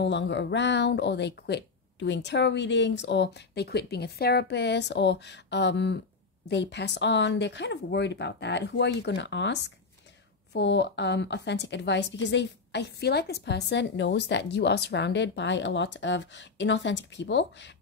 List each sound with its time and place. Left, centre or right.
0.0 s a woman's voice: left